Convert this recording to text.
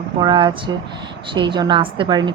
পড়া আছে, সেই জন্য আসতে পারিনি।